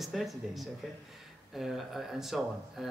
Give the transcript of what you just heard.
30 days, okay? And so on.